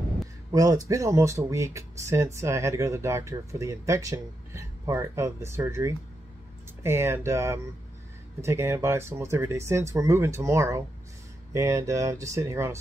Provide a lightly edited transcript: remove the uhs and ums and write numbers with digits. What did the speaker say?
Well, it's been almost a week since I had to go to the doctor for the infection part of the surgery, and been taking antibiotics almost every day since. We're moving tomorrow, and just sitting here on a